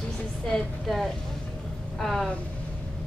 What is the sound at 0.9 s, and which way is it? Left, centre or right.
A woman's voice, centre.